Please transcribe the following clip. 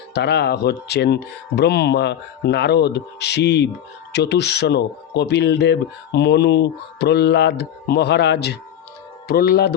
তারা হচ্ছেন ব্রহ্মা, নারদ, শিব, চতুঃসন, কপিলদেব, মনু, প্রহ্লাদ মহারাজ। প্রহ্লাদ।